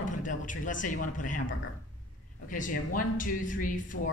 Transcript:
To put a DoubleTree. Let's say you want to put a hamburger. Okay, so you have 1, 2, 3, 4.